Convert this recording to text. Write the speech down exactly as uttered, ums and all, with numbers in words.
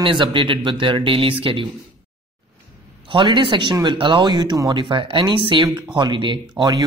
Is updated with their daily schedule. Holiday section will allow you to modify any saved holiday, or you